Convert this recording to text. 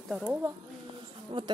Второго. Вот.